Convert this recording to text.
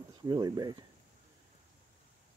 It's really big.